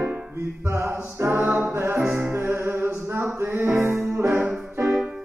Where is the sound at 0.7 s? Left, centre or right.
Right.